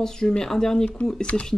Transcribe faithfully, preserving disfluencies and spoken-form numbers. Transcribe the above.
Je mets un dernier coup et c'est fini.